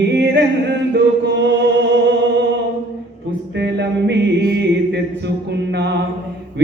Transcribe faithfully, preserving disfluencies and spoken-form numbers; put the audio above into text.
మీరెందుకో పుస్తెలమ్మి తెచ్చుకున్నా.